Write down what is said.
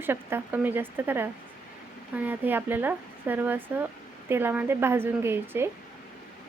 शकता, कमी जास्त करा. आणि आता हे आपल्याला सर्व असं तेलामध्ये भाजून घ्यायचे.